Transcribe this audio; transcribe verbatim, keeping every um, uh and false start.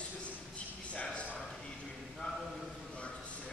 This was deeply satisfying to Adrian, not only with regard to